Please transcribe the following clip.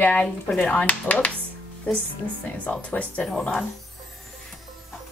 You can put it on, oops, this thing is all twisted, hold on.